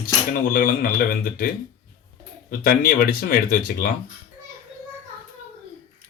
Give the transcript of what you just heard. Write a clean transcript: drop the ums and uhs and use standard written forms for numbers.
Chicken உருளைக்கிழங்கு நல்லா வெந்துட்டு இப்போ தண்ணியை வடித்து நம்ம எடுத்து வச்சுக்கலாம்.